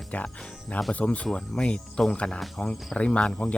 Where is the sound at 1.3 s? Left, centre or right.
Centre.